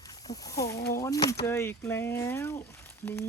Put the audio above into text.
ทุกคนเจออีกแล้ว นี่